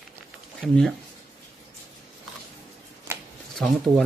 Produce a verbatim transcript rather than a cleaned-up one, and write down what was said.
ทำเนี้ย สองตัว